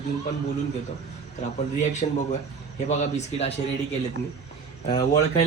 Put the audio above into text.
पण बोलून घेतो, तर आपण रिॲक्शन बघूया. हे बघा, बिस्किट असे रेडी केलेत मी. ओळखायला.